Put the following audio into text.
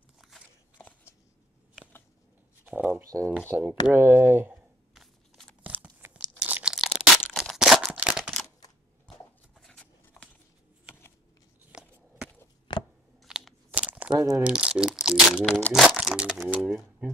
Thompson, Sonny Gray.